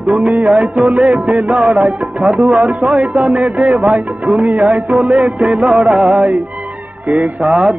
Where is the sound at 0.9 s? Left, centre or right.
Right.